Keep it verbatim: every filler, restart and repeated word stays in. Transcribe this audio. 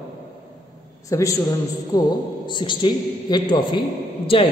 सभी स्टूडेंट्स को sixty eight toffee जाएगी।